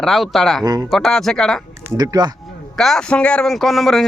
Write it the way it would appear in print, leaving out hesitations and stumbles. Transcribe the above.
রাউতাড়া। কটা আছে কাড়া? দুটো। কার সঙ্গে আর এবং কোন নম্বর?